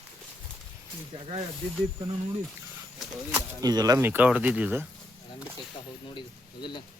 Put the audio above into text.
ಈ ಜಾಗ ಎದ್ದಿದ್ದಿತ್ತನ ನೋಡಿ. ಇದೆಲ್ಲ ಮಿಕ ಹೊಡೆದಿದ್ದು. ಹೌದು ನೋಡಿ, ಹೌದಿಲ್ಲ.